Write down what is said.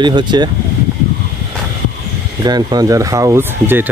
হচ্ছে grandfather house, যেটা।